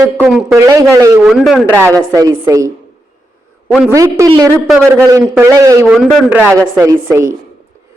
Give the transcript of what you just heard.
இருக்கும் பிழைகளை ஒன்றொன்றாக சரி செய். உன் வீட்டில் இருப்பவர்களின் பிழையை ஒன்றொன்றாக சரி செய்.